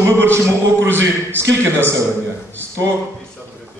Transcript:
У виборчому окрузі скільки населення? 100.